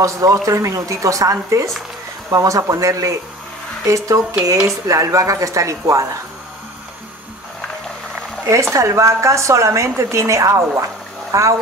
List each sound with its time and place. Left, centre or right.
0.0 s speech: right
8.5 s speech: right